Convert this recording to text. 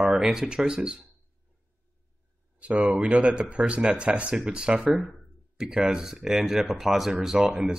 Our answer choices. So we know that the person that tested would suffer because it ended up a positive result in the